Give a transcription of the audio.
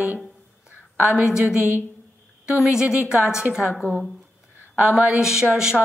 তুমি যদি কাছে থাকো, আমার ঈশ্বর।